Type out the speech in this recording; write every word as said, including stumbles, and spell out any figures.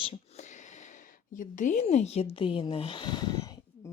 Єдине, єдине,